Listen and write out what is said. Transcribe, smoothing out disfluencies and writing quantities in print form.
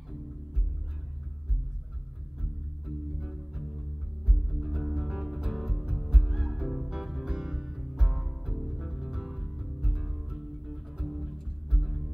(no speech)